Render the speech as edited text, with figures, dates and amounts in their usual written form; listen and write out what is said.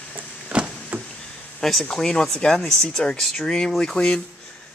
Nice and clean once again. These seats are extremely clean.